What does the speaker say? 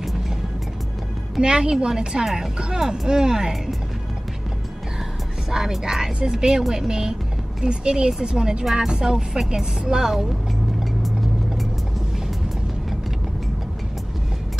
Now he want to turn. Come on. Sorry guys, just bear with me. These idiots just want to drive so freaking slow.